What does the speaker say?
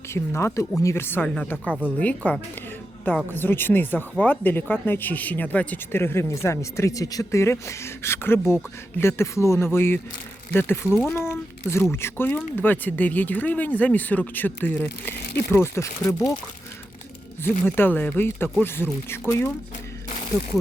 Кімнати універсальна така велика. Так, зручний захват, делікатне очищення 24 гривні замість 34. Шкребок для тефлону з ручкою 29 гривень замість 44. І просто шкребок металевий, також з ручкою. Також.